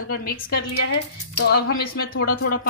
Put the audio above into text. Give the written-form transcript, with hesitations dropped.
Mix कर लिया है। तो अब हम इसमें थोड़ा थोड़ा।